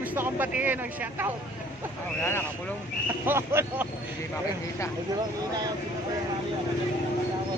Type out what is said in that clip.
Gusto kong batiin o shoutout. Ah, wala na, kakulong. Hindi makikita. Hindi makikita.